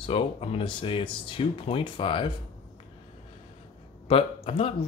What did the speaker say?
So I'm gonna say it's 2.5, but I'm not